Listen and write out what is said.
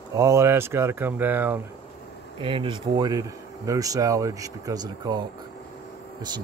All of that's got to come down and is voided, no salvage because of the caulk. This